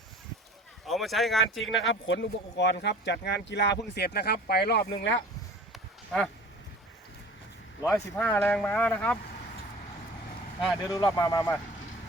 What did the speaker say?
เอามาใช้งานจริงนะครับ ขนอุปกรณ์ครับ จัดงานกีฬาเพิ่งเสร็จนะครับ ไปรอบหนึ่งแล้ว อ่ะ115แรงม้านะครับ เดี๋ยวดูรอบมามามา